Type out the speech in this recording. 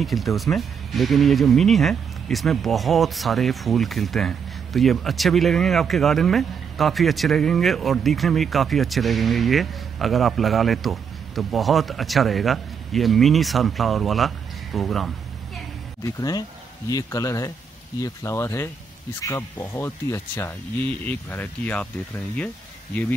खिलते उसमें, लेकिन ये जो मिनी है इसमें बहुत सारे फूल खिलते हैं। तो ये अच्छे भी लगेंगे आपके गार्डन में, काफ़ी अच्छे लगेंगे और दिखने में भी काफ़ी अच्छे लगेंगे ये अगर आप लगा लें तो बहुत अच्छा रहेगा ये मिनी सनफ्लावर वाला प्रोग्राम। दिख रहे हैं ये कलर है, ये फ्लावर है, इसका बहुत ही अच्छा है। ये एक वैरायटी आप देख रहे हैं, ये भी।